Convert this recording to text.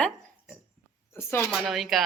So మనం ఇంకా.